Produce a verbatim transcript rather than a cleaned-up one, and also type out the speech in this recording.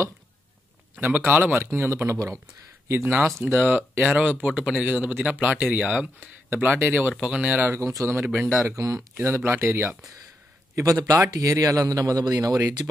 நம்ம காலம் மார்க்கிங் வந்து பண்ண போகிறோம். இது நான் இந்த யாரோ போட்டு பண்ணியிருக்கிறது வந்து பார்த்திங்கன்னா பிளாட் ஏரியா. இந்த பிளாட் ஏரியா ஒரு பக்கம் நேராக இருக்கும். ஸோ இந்த மாதிரி பெண்டாக இருக்கும். இது வந்து பிளாட் ஏரியா. இப்போ அந்த பிளாட் ஏரியாவில் வந்து நம்ம வந்து பார்த்திங்கன்னா ஒரு எட்ஜ்.